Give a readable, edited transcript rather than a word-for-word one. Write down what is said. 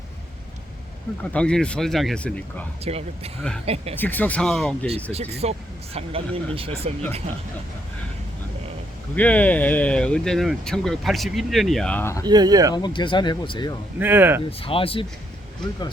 그러니까 당신이 소장 했으니까. 제가 그때 직속 상하 관계에 있었지. 직속 상관님이셨습니다. 그게 언제는 1981년이야. 예, 예. 한번 계산해 보세요. 네. 40 그러니까.